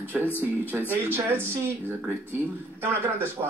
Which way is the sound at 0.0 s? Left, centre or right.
Left.